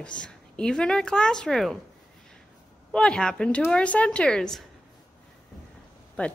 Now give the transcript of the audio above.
Even our classroom. What happened to our centers? But